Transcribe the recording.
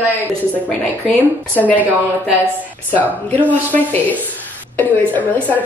This is like my night cream. So I'm gonna go on with this. So I'm gonna wash my face. Anyways, I'm really excited.